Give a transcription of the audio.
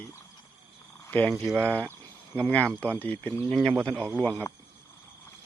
แปลงที่ว่างามๆตอนที่เป็นยังบ่ทันออกรวงครับ